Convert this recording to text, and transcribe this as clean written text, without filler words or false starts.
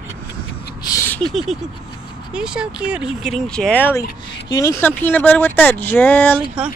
You're so cute. He's getting jelly. You need some peanut butter with that jelly, huh?